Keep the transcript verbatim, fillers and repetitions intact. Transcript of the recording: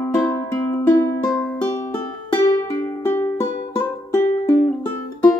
(no speech)